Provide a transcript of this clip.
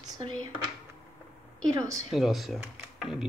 Sorry. I Rosja. I Rosja. I